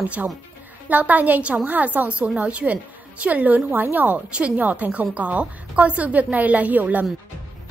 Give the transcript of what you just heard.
Trọng. Lão ta nhanh chóng hạ giọng xuống nói chuyện, chuyện lớn hóa nhỏ, chuyện nhỏ thành không có, coi sự việc này là hiểu lầm.